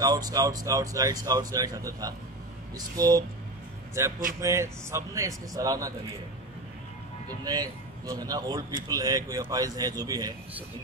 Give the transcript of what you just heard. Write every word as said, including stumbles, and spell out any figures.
Scout scout scouts guide scouts guide आता था। इसको जयपुर में सबने इसकी सराहना करी है। तुमने जो है ना ओल्ड पीपल है, कोई अपाहिज है, जो भी है।